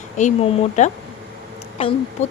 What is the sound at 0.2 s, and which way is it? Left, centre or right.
Speech, left.